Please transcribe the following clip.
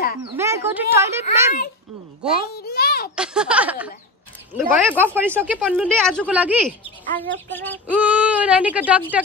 May I go to toilet, ma'am? Go. भयो, गफ गरिसक्यो पन्नुले आजको लागि। ऊ नानीको डग डग।